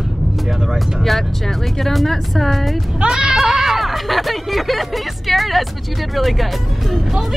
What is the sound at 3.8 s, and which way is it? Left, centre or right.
Speech, centre.